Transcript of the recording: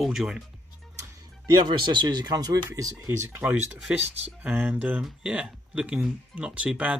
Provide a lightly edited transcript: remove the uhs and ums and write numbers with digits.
Ball joint. The other accessories it comes with is his closed fists, and yeah, looking not too bad.